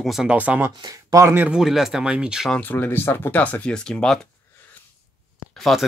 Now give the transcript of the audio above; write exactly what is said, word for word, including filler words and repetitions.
Cum să-mi dau seama. Par nervurile astea mai mici, șanțurile, deci s-ar putea să fie schimbat față.